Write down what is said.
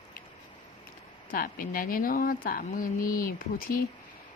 จ้ะเป็นได้แน่เนาะจ้ะมื้อนี้ผู้ที่